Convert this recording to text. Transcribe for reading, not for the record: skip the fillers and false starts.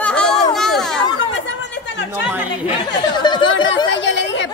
Bajado nada. Con razón yo le dije.